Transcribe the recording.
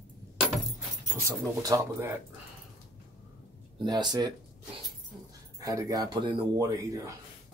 Put something over top of that. And that's it. Had the guy put in the water heater.